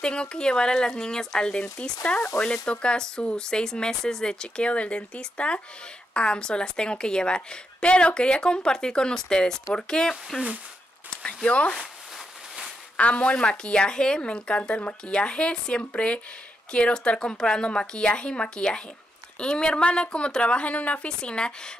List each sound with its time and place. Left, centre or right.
0.0 s a woman's voice: centre
12.9 s a woman's voice: left